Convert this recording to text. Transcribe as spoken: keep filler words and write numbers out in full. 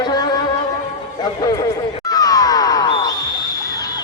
MP.